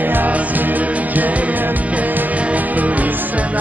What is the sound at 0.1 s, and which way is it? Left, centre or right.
Music, right.